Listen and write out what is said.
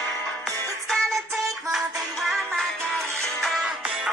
It's gonna take more than one margarita.